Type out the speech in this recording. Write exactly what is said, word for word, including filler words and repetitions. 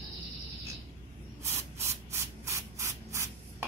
(no speech)